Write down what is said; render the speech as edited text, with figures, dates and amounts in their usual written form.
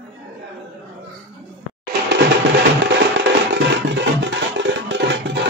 (no speech)